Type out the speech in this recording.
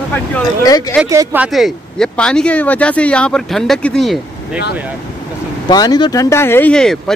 एक बात है, ये पानी की वजह से यहाँ पर ठंडक कितनी है। देखो यार, पानी तो ठंडा है ही है, पर।